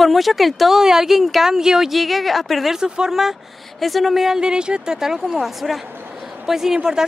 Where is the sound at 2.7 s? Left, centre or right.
Centre.